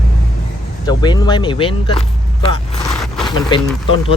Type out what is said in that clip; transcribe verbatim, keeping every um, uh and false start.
จะเว้นไว้ไม่เว้นก็ก็ มันเป็นต้นทด